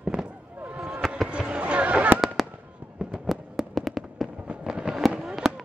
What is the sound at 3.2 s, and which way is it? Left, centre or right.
Fireworks, centre.